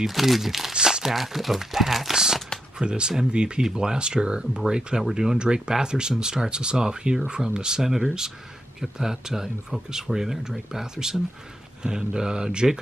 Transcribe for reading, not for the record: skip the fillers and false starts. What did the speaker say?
Big stack of packs for this MVP Blaster break that we're doing. Drake Batherson starts us off here from the Senators. Get that in focus for you there, Drake Batherson. And Jake